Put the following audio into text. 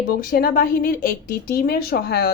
এবং সেনাবাহিনীর একটি টিমের সহায়তায়।